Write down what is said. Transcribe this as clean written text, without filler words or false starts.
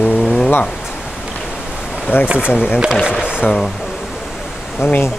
Locked. The exits and the entrances. So let me